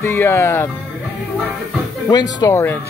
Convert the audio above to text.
The Windstar engine.